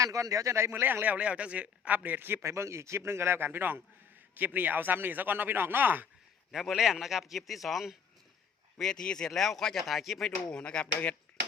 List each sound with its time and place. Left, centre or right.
0.0 s speech: right
6.5 s a man's voice: centre